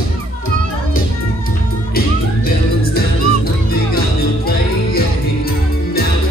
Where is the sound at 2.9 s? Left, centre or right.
Left.